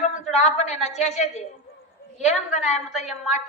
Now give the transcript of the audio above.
ముంచుడు ఆప నేను చేసేది ఏం కానీ ఆయమ్మతో ఏం మాట్లాడు.